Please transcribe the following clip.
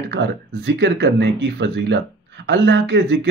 कर जिक्र करने की फजीलत। अल्लाह के जिक्र।